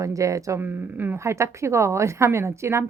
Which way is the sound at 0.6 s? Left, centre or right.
Right.